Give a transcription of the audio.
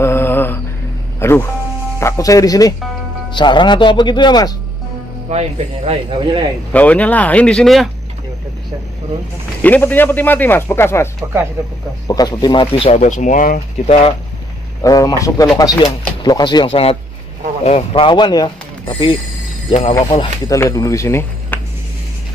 Aduh, takut saya di sini. Sarang atau apa gitu ya, Mas? Lain kayaknya, lain, hawanya lain. Hawanya lain di sini ya. Ya udah bisa turun. Ini petinya peti mati, Mas, bekas, Mas. Bekas itu bekas. Bekas peti mati, sahabat semua. Kita masuk ke lokasi yang sangat rawan ya. Tapi ya nggak apa-apa lah, kita lihat dulu di sini.